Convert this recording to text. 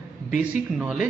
Basic knowledge.